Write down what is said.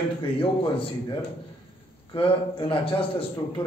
Pentru că eu consider că în această structură